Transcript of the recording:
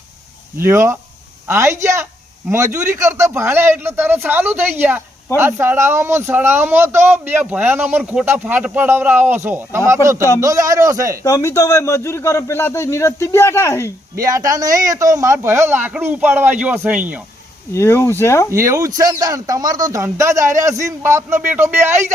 લ્યો, આઈ ગયા. મજૂરી કરતા ભાળ્યા એટલે તારે ચાલુ થઈ ગયા. આ સડાવામાં સડાવામાં તો બે ભયાના અમર ખોટા ફાટ પડાવરાવો છો. તમારો તો ધંધો જ આર્યો છે. તમે તો હવે મજૂરી કરો, પેલા તો નીરજથી બેઠા હી. બેઠા નહીં, એ તો માર ભયો લાકડું ઉપાડવા ગયો છે અહીંયા. એવું છે એમ? એવું જ છે ને તાણ. તમારે તો ધંધા જ આર્યા છે ને, બાપનો બેટો બે આઈ.